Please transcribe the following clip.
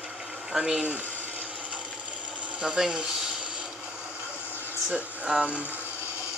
I mean, nothing's.